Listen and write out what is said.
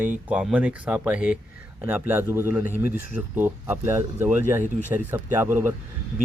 Common एक साप आहे आणि आपल्या आजूबाजूला नेहमी दिसू शकतो. आपल्या जवळ जे आहेत विषारी साप, त्याबरोबर.